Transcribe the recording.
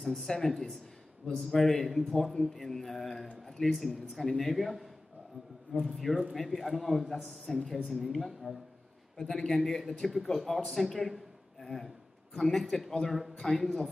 And 70s was very important in, at least in Scandinavia, north of Europe maybe. I don't know if that's the same case in England. But then again, the typical art center connected other kinds of